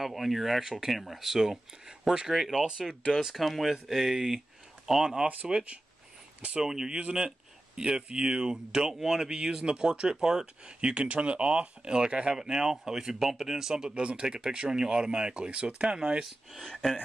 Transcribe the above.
On your actual camera. So works great. It also does come with a on-off switch. So when you're using it, if you don't want to be using the portrait part, you can turn it off like I have it now. If you bump it into something, it doesn't take a picture on you automatically. So it's kind of nice, and it